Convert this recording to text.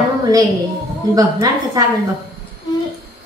Lê, ꞌmắn báu, ꞌnặn ꞌcọ ꞌchạ ꞌmắn báu.